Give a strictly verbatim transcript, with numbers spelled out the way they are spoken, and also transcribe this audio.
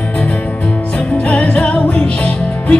Sometimes I wish we